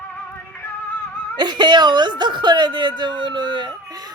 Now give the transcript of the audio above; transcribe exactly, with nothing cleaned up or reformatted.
এই অবস্থা করে দিয়েছে বুনু।